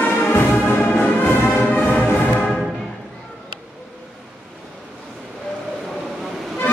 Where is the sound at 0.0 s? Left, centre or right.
Left.